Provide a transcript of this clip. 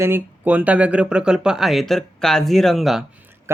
कोणता व्याघ्र प्रकल्प आहे? तर काझीरंगा.